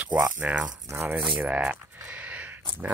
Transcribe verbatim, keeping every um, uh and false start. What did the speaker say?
Squat now, not any of that. Now.